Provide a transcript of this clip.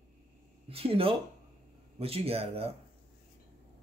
You know? But you got it out.